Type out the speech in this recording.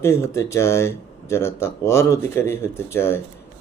হতে চায়, যারা তাকওয়ার অধিকারী হতে চায়।